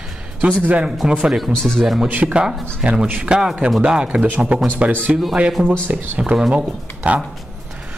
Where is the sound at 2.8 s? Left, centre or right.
Right.